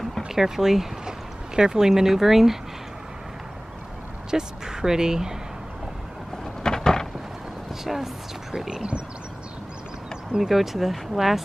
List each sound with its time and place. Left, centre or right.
0.3 s speech: centre
4.3 s speech: centre
6.6 s a sound: centre
7.8 s speech: centre
10.4 s speech: centre